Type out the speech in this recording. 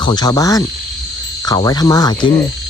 ของชาวบ้าน เขาไว้ทำมาหากิน